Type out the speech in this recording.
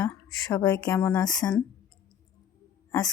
সবাই কেমন আছেন?